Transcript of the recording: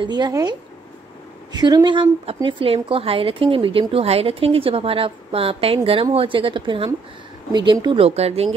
दिया है। शुरू में हम अपने फ्लेम को हाई रखेंगे, medium to high रखेंगे। जब हमारा पैन गर्म हो जाएगा तो फिर हम medium to low कर देंगे।